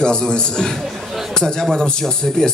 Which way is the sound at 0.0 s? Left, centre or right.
Left.